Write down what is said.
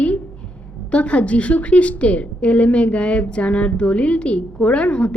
তথা যীশু খ্রিস্টের এলেমে গায়েব জানার দলিলটি কোরআন হতে।